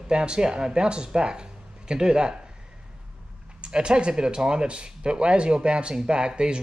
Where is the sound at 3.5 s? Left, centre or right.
Right.